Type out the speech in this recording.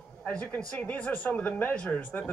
As you can see, these are some of the measures that the